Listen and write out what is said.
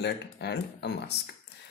And a mask.